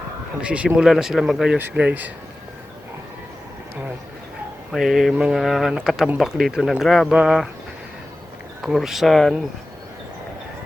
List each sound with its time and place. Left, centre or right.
0.4 s speech: centre
1.7 s speech: right
4.7 s speech: centre
8.6 s speech: centre